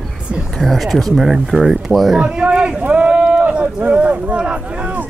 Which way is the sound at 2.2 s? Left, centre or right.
Right.